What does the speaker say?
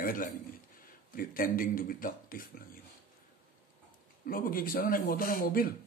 Lah gitu. Pretending to be talkative lah gitu. Lo pergi ke sana naik motor atau mobil?